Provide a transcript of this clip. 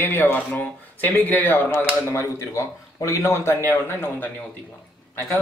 கிரேவியாக வரணும், செமி கிரேவியாக வரணும், அதனால இந்த மாதிரி ஊற்றிருக்கோம். உங்களுக்கு இன்னும் கொஞ்சம் தண்ணியாக வேணும்னா இன்னும் கொஞ்சம் தண்ணியாக ஊற்றிக்கலாம்.